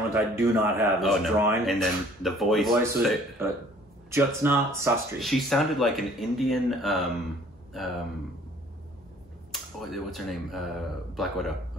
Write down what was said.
I do not have is drawing. And then the voice was Jyotsna Sastry. She sounded like an Indian, what's her name? Black Widow.